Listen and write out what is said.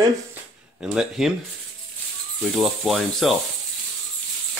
And let him wiggle off by himself.